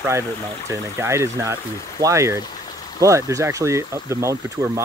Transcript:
Private mountain. A guide is not required, but there's actually the Mount Batur